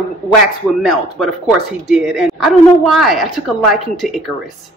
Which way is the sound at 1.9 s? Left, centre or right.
Centre.